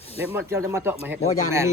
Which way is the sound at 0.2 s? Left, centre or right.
Centre.